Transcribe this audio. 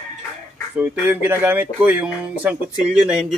So ito yung ginagamit ko, yung isang kutsilyo na hindi